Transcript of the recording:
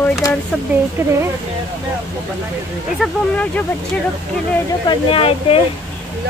इधर सब देख रहे हैं। ये सब हम लोग जो बच्चे लोग के लिए जो करने आए थे।